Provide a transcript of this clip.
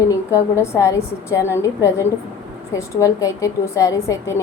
నేను ఇంకా కూడా శారీస్ ఇచ్చానండి. ప్రజెంట్ ఫెస్టివల్కి అయితే 2 శారీస్ అయితే.